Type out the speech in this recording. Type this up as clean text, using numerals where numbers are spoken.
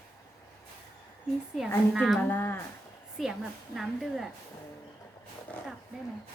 มีเสียง อันนี้กลิ่นมาล่า เสียงแบบน้ำเดือด กลับได้ไหม